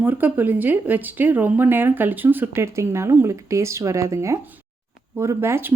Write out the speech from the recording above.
முறுக்கை பிழிஞ்சு வச்சுட்டு ரொம்ப நேரம் கழிச்சும் சுட்டு எடுத்திங்கனாலும் உங்களுக்கு டேஸ்ட் வராதுங்க. ஒரு பேட்ச்.